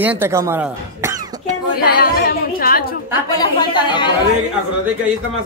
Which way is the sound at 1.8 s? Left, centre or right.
Left.